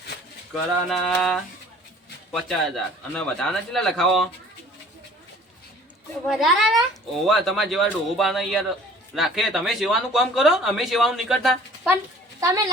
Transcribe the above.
કરાના 50,000 અને વધારાના કેટલા લખાવો? વધારાના? ઓવા, તમારા જેવા ડોહોબાના યાર રાખે. તમે સેવાનું કામ કરો, અમે સેવાનું નહીં કરતા. પણ તમે.